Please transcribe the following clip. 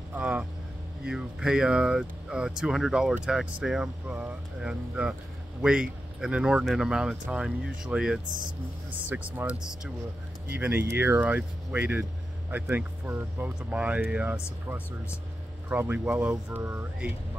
You pay a $200 tax stamp and wait an inordinate amount of time. Usually it's 6 months to even a year. I've waited, I think, for both of my suppressors probably well over 8